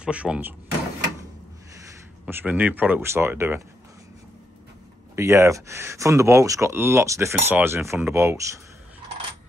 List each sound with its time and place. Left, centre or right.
0.0 s speech: centre
2.2 s speech: centre
5.1 s speech: centre